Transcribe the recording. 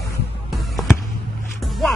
Wow.